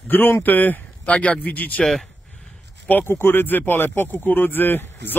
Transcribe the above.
Grunty, tak jak widzicie, po kukurydzy, pole po kukurydzy.